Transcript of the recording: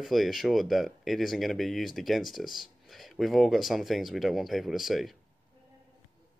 Hopefully assured that it isn't going to be used against us. We've all got some things we don't want people to see.